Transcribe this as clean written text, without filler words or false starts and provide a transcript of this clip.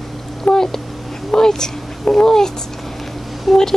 What? What? What? What?